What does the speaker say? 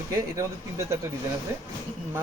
এটার মধ্যে তিনটা চারটা ডিজাইন আছে।